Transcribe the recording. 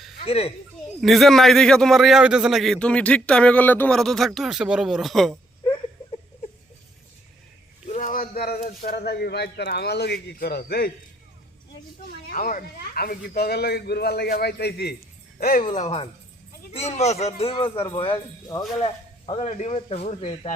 কি রে? নিজের নাই দেখে তোমার ইয়া হইতেছে নাকি? তুমি ঠিক টাইমে করলে তোমারও তো থাকতে আসছে বড় বড়। তোরা আমার দ্বারা তোরা থাকবি ভাই, তোরা আমার লগে কি করস? এই আমি কি তোদের লগে ঘুরবার লাগে বাইতাইছি? এই বুলাভান, 3 বছর 2 বছর বয়স হগলে হগলে ডিমের তো ঘুরছে।